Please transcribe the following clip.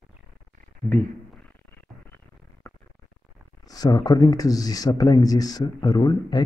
b. So according to this, applying this rule,